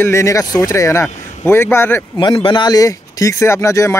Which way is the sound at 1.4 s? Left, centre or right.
Left.